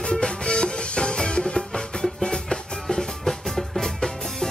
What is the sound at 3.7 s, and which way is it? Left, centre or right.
Music, centre.